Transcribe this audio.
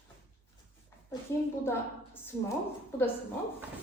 Bakayım, bu da small. Bu da small.